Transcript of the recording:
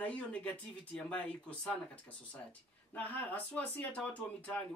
Hiyo negativity ambayo iko sana katika society, na haswa si hata watu wa mitaani.